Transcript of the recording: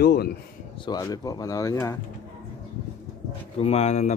Yun. Suwabe po, panoorin niyo ha. Gumana na.